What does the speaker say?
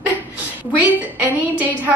With any daytime